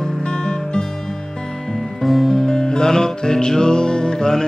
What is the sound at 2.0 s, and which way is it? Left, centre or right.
Music, centre.